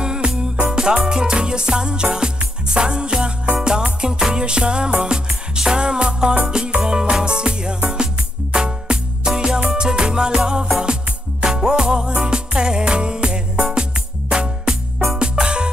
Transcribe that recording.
Talking to you, Sandra, Sandra, talking to you, Sherma, Sherma, or even Marcia. Too young to be my lover, boy, hey, yeah.